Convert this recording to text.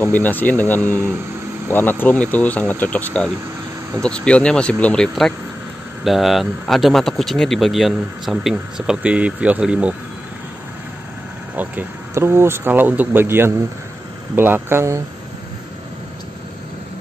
Kombinasiin dengan warna chrome itu sangat cocok sekali. Untuk spionnya masih belum retract dan ada mata kucingnya di bagian samping seperti Vios Limo. Oke, terus kalau untuk bagian belakang.